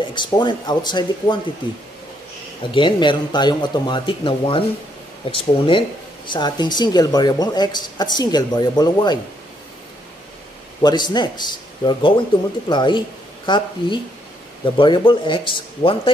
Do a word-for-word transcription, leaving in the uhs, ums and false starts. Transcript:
Exponent outside the quantity. Again, meron tayong automatic na one exponent sa ating single variable x at single variable y. What is next? We are going to multiply, copy the variable x one time.